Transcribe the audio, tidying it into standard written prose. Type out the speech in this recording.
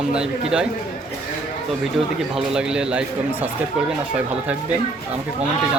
দামে বিক্রি হয়। তো ভিডিও দেখে ভালো লাগলে like, comment, subscribe করবেন আর সবাই ভালো থাকবেন। আমাকে কমেন্টে।